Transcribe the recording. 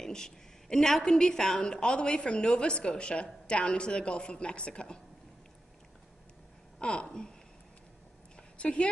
It now can be found all the way from Nova Scotia down into the Gulf of Mexico. So here